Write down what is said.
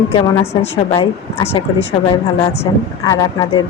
কেমন আছেন সবাই? আশা করি সবাই ভালো আছেন। আর আপনাদের